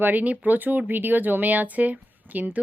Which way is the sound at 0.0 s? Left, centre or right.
Right.